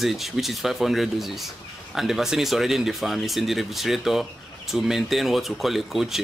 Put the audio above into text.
Which is 500 doses. And the vaccine is already in the farm, it's in the refrigerator to maintain what we call a cold chain.